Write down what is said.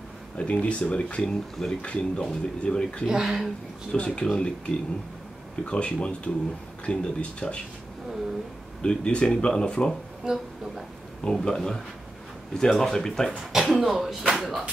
I think this is a very clean dog. Is it very clean? Yeah. So she keep on licking because she wants to clean the discharge. Do you see any blood on the floor? No, no blood. No blood, no? Is there a lot of appetite? No, she eats a lot.